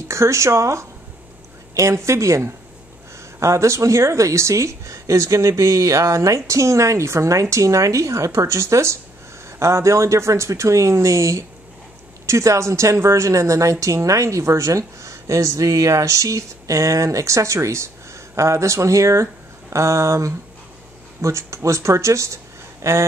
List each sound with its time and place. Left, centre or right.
0.1 s a woman's voice: right